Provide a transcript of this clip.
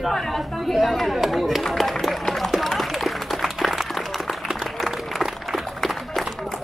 La stampa italiana.